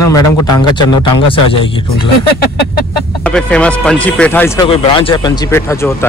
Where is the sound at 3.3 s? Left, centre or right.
Centre.